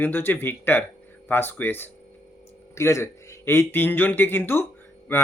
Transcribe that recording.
কিন্তু হচ্ছে ভিক্টর ভাস্কুয়েস, ঠিক আছে। এই তিনজনকে কিন্তু